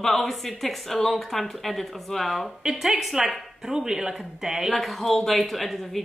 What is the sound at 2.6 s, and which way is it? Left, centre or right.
A woman's voice, centre.